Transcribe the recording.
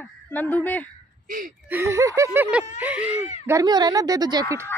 नंदू में। गर्मी हो रहा है ना, दे दो जैकेट।